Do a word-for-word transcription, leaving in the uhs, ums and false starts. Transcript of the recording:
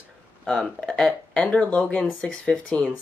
Um, Ender Logan six fifteen.